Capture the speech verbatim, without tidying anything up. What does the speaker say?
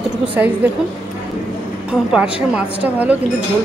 কতটুকু সাইজ দেখুন। পার্শে মাছটা ভালো, কিন্তু ঝোল।